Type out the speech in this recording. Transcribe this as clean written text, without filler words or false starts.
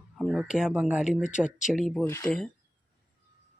हम लोग के यहाँ बंगाली में चच्चड़ी बोलते हैं।